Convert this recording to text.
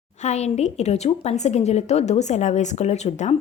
Hi అండి, ఈరోజు పనస గింజలతో దోశ ఎలా వేసుకోవాలో చూద్దాం.